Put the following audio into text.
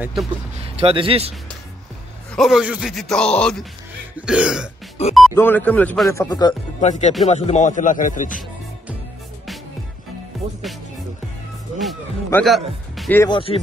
Întâmplu. Ceva de zis? Am ajuns de titan! Domnule Camilă, ce pare de faptul că practic e prima și ultima materă la care treci? Poți să te Nu. Mă, că ei vor fi.